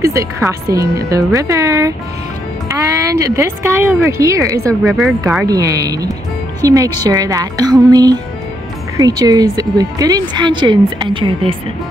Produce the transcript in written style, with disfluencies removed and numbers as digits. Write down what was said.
Is it crossing the river? And this guy over here is a river guardian. He makes sure that only creatures with good intentions enter this